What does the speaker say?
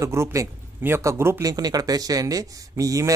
Group link, మీ యొక్క group లింక్ని ఇక్కడ పేస్ట్ చేయండి. మీ ఈమెయిల్.